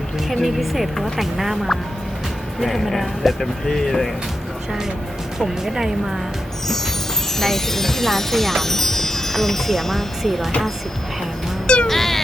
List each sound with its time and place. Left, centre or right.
0.4 s speech: centre
3.7 s chime: centre
5.4 s speech: centre
7.3 s chime: centre
11.6 s cat: left
11.9 s music: centre